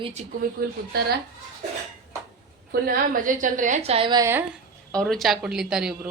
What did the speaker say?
ಚಿಕ್ಕು ಮಿಕ್ಕು ಇಲ್ಲಿ ಕೂತಾರ. ಫುಲ್ ಮಜೆ ಚಲ್ರಿ. ಚಾಯ್ ಬಾಯ. ಅವರು ಚಾ ಕುಡ್ಲಿತ್ತಾರ ಇಬ್ರು.